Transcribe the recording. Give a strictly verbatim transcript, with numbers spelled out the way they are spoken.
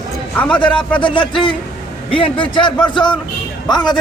আমাদের আপনাদের নেত্রী, বিএনপির চেয়ারপারসন, বাংলাদেশ।